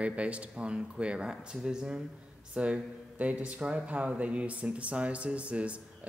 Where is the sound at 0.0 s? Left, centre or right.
Right.